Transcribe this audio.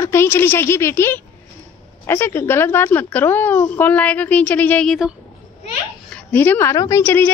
कहीं चली जाएगी बेटी, ऐसे गलत बात मत करो, कौन लाएगा, कहीं चली जाएगी तो। धीरे मारो, कहीं चली जाएगी।